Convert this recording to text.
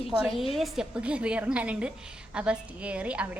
കുറേ സ്റ്റെപ്പ് കയറി ഇറങ്ങാനുണ്ട്. അപ്പോൾ കയറി അവിടെ.